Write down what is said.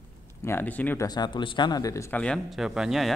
Ya, di sini udah saya tuliskan adik-adik sekalian jawabannya ya.